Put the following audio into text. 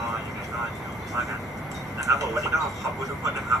ยังไงก็เดี๋ยวว่ากันนะครับผมวันนี้ก็ขอบคุณทุกคนนะครับ